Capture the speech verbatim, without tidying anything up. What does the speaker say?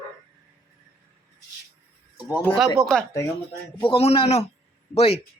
Upo ka, upo ka. Tenga mo tayo. Upo ka muna, ano. Boy,